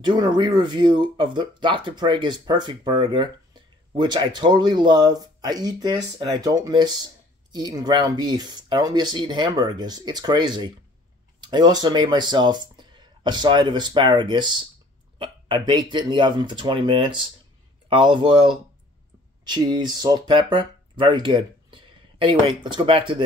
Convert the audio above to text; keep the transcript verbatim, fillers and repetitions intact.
Doing a re-review of the Doctor Praeger's Perfect Burger, which I totally love. I eat this and I don't miss eating ground beef. I don't miss eating hamburgers. It's crazy. I also made myself a side of asparagus. I baked it in the oven for twenty minutes. Olive oil, cheese, salt, pepper. Very good. Anyway, let's go back to this.